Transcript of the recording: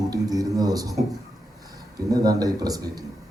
Shooting തീരുന്ന ദിവസവും പിന്നെ ഇതാണ്ട് ഈ പ്രസ് മീറ്റിംഗ്.